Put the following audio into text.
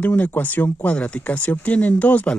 De una ecuación cuadrática se obtienen dos valores.